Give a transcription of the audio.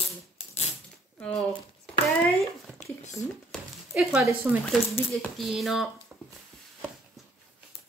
Ok, e qua adesso metto il bigliettino.